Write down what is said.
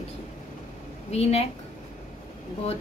V neck बहुत।